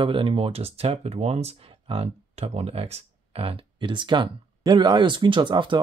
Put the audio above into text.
Have it anymore, just tap it once and tap on the X and it is gone. Then where are your screenshots after?